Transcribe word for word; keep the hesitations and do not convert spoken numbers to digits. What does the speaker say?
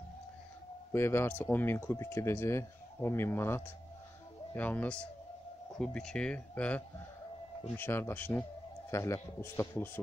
Bu evə artıq on min kubik gedəcək, on min manat. Yalnız kubiki və bu mişar daşının fəhlə usta pulusu.